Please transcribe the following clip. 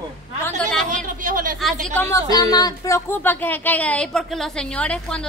Cuando la gente, así como que más preocupa que se caiga de ahí, porque los señores cuando